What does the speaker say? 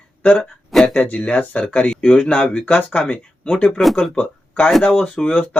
तर त्या त्या जिल्ह्यात सरकारी योजना, विकास कामे, मोठे प्रकल्प, कायदा व सुव्यवस्था.